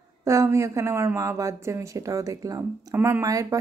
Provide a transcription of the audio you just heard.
তো আমি ওখানে আমার মা বাজছে, আমি সেটাও দেখলাম। আমার মায়ের পাশে।